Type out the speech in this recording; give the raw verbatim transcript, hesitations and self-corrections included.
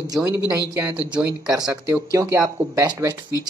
Join भी नहीं किया है तो ज्वाइन कर सकते हो, क्योंकि आपको best best feature.